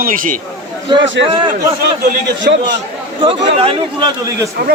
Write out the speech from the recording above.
হইছে? সব লাইনও পুরা জ্বলি গেছে।